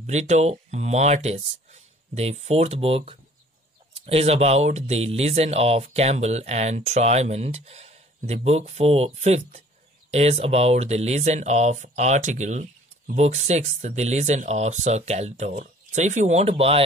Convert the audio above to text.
Britomartis. The fourth book is about the legend of Campbell and Trymant. The book fifth is about the legend of Article. Book sixth, the legend of Sir Calidore. So if you want to buy